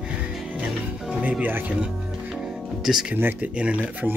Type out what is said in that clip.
And maybe I can disconnect the internet from